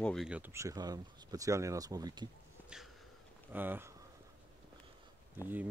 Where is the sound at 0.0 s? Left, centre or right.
Centre.